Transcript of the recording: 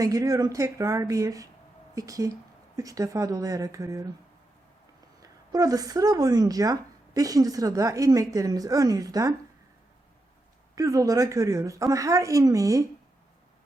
Giriyorum, tekrar 1, 2, 3 defa dolayarak örüyorum. Burada sıra boyunca 5. sırada ilmeklerimizi ön yüzden düz olarak örüyoruz. Ama her ilmeği